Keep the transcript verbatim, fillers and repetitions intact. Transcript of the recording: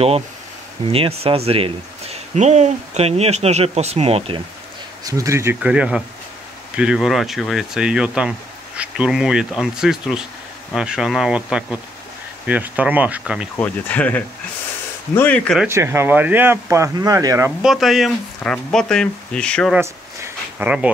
Не созрели. Ну, конечно же, посмотрим. Смотрите, коряга переворачивается, ее там штурмует анциструс, аж она вот так вот вверх тормашками ходит. Ну и, короче говоря, погнали, работаем, работаем, еще раз работаем.